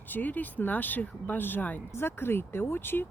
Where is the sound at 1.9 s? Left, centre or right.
Left.